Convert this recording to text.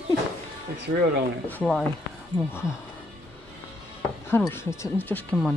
Looks real, don't it? Fly, муха. Хорошие, ну, трошки маленькие.